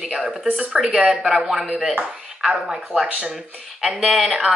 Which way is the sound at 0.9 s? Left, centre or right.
Centre.